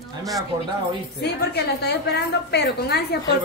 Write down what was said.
Ahí me he acordado, ¿viste? Sí, porque lo estoy esperando, pero con ansia. Porque